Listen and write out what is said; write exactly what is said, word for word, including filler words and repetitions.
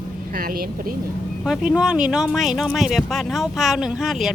ห้าเหรียญพอดีนี่ เพราะพี่น้องนี่หน่อไม้หน่อไม้แบบบ้านเฮาพาวหนึ่งห้าเหรียญ